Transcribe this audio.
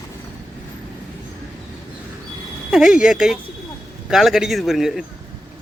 ஏ கை காலை கடிக்குது பாருங்க.